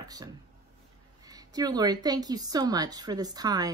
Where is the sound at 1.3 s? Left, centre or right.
Centre.